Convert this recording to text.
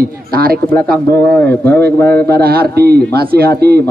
Tarik ke belakang Boy, Boy kepada Hardi, masih Hardi.